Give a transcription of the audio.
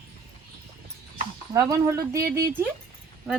লবণ হলুদ দিয়ে দিয়েছি। এবার